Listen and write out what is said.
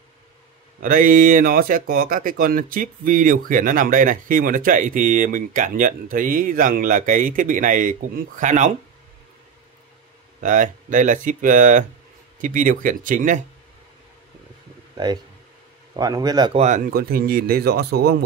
Ở đây nó sẽ có các cái con chip vi điều khiển nó nằm đây này. Khi mà nó chạy thì mình cảm nhận thấy rằng là cái thiết bị này cũng khá nóng. Đây, đây là chip vi điều khiển chính đây. Đây, các bạn không biết là các bạn có thể nhìn thấy rõ số không?